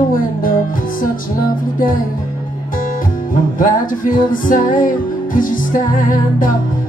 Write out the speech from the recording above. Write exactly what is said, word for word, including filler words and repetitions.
Window, it's such a lovely day. I'm glad you feel the same, 'cause you stand up.